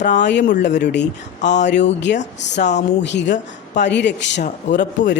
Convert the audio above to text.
പ്രായമുള്ളവരുടെ ആരോഗ്യ സാമൂഹിക പരിരക്ഷ ഉറപ്പുവരുത്തുക.